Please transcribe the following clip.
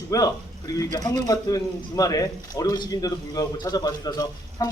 고요. 그리고 이게 황금 같은 주말에 어려운 시기인데도 불구하고 찾아봐 주셔서.